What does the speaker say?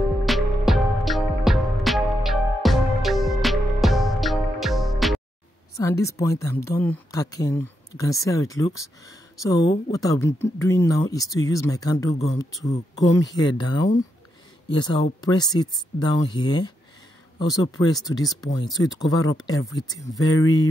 So at this point, I'm done tacking. You can see how it looks. So what I'm doing now is to use my candle gum to gum here down. Yes, I'll press it down here. Also press to this point so it cover up everything very